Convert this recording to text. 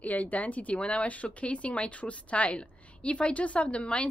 identity, when I was showcasing my true style. If I just have the